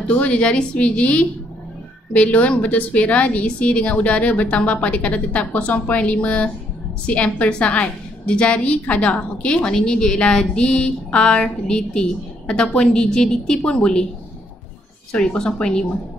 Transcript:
Satu, jejari sebiji belon berbentuk sfera diisi dengan udara bertambah pada kadar tetap 0.5 cm per saat. Jejari kadar, okey, maknanya dia ialah dRdt ataupun dJdt pun boleh. Sorry, 0.5.